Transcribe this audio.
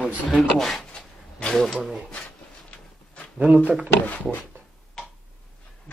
Силикон гребаный. Да ну так туда входит.